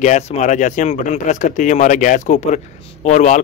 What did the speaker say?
Gas हमारा जैसे हम बटन प्रेस करते हैं हमारा गैस को ऊपर और वाल।